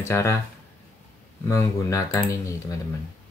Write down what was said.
Cara menggunakan ini teman-teman.